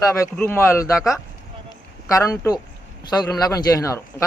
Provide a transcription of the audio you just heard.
50 కుటుంబాల దాకా కరెంటు సౌకర్యం లేకుండా చేసినారు.